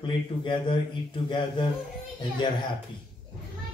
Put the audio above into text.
Play together, eat together, and they are happy.